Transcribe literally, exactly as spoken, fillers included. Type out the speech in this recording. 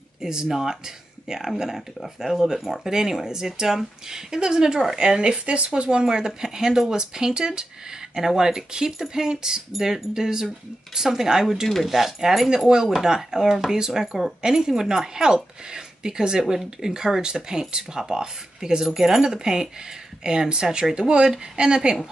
is not, yeah, I'm gonna have to go off that a little bit more. But anyways, it, um, it lives in a drawer. And if this was one where the handle was painted and I wanted to keep the paint, there, there's a, something I would do with that. Adding the oil would not, or beeswax or anything would not help, because it would encourage the paint to pop off, because it'll get under the paint and saturate the wood, and the paint will